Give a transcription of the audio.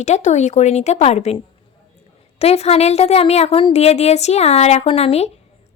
তৈরি করে নিতে পারবেন। তো এই ফানেলটাতে আমি এখন দিয়ে দিয়েছি, আর এখন আমি